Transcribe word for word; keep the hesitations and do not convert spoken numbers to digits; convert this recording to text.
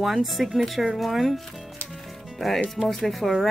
One signature one, but it's mostly for